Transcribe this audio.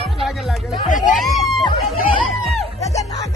लागेल लागेल.